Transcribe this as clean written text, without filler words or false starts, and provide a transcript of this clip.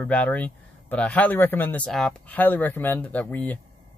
Battery. But I highly recommend this app. Highly recommend that we